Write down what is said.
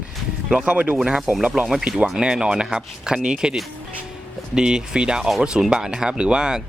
ลองเข้ามาดูนะครับผมรับรองไม่ผิดหวังแน่นอนนะครับ คันนี้เครดิต ดีฟรีดาวน์ออกรถ0 บาทนะครับ หรือว่า